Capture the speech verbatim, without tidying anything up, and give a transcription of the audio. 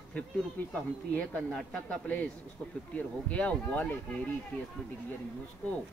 Fifty rupees per Hampi है, कर्नाटक का place, उसको फिफ्टी ईयर हो गया वर्ल्ड हेरिटेज में डिक्लेयर यूनेस्को।